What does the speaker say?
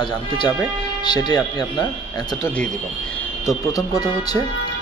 জানতে চাবে সেটাই আপনি আপনার অ্যান্সারটা দিয়ে দেবেন। তো প্রথম কথা হচ্ছে,